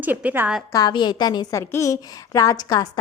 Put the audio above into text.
చెప్పి కావ్య అయితే అనేసరికి రాజ్ కాస్త.